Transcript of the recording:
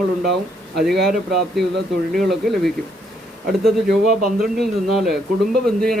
ഉണ്ടാവും. അധികാരപ്രാപ്തിയുള്ള തൊഴിലുകളൊക്കെ ലഭിക്കും. അടുത്തത് ചൊവ്വ 12-ൽ നിന്നാൽ കുടുംബ.